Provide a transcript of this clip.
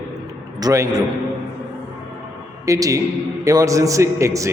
Drawing room. এটি emergency exit.